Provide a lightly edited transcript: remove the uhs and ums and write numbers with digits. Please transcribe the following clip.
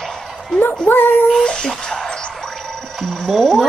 No, what? Boy.